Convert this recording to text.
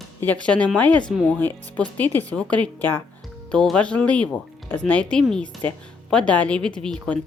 Якщо немає змоги спуститись в укриття, то важливо знайти місце подалі від вікон.